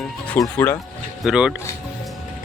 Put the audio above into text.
Furfura road.